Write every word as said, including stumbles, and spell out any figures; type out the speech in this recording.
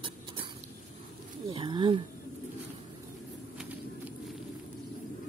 Yan.